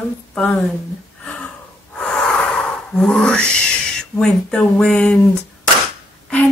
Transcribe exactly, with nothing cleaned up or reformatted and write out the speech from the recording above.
Fun. Whoosh went the wind. And